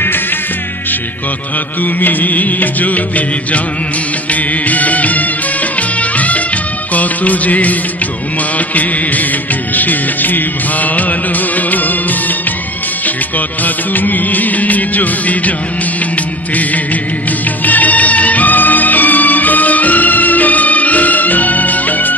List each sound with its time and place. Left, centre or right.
1.8 s music: left
6.9 s music of bollywood: left
8.5 s music: left
13.9 s music: left
17.6 s music: left